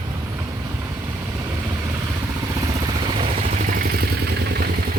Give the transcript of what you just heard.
(no speech)